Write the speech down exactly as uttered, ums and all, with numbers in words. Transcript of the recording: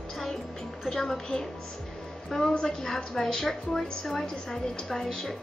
type pajama pants. My mom was like, you have to buy a shirt for it, so I decided to buy a shirt.